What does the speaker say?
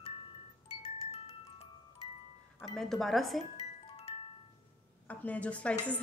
अब मैं दोबारा से अपने जो स्लाइसेस